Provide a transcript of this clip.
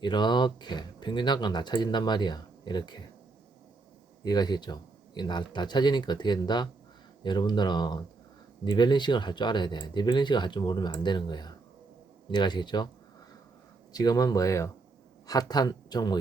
이렇게 평균 단가가 낮춰진단 말이야. 이렇게. 이해가시겠죠? 낮춰지니까 어떻게 된다? 여러분들은 리밸런싱을 할 줄 알아야 돼. 리밸런싱을 할 줄 모르면 안 되는 거야. 이해가시겠죠? 지금은 뭐예요? 핫한 종목.